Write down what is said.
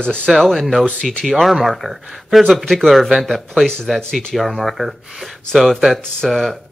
A cell and no CTR marker. There's a particular event that places that CTR marker. So if that's